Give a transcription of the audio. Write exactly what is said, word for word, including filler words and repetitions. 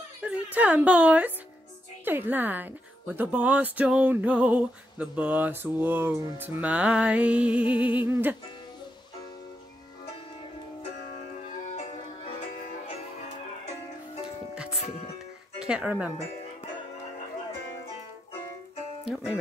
Time, boys. Dateline. What the boss don't know, the boss won't mind. I think that's the end. Can't remember. Nope, maybe.